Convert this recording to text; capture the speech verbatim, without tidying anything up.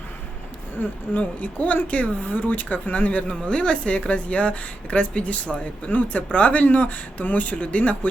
Ну, іконки в ручках, вона, мабуть, молилася, якраз я якраз підійшла. Якби, ну, це правильно, тому що людина хоче.